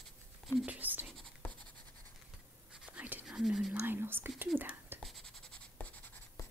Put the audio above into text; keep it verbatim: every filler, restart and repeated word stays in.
Interesting. I did not know Lynels could do that.